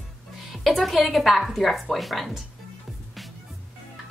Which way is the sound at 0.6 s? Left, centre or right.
Centre.